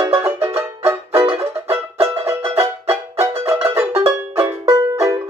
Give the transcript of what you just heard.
(no speech)